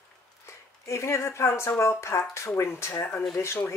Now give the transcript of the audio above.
Even if the plants are well packed for winter and additional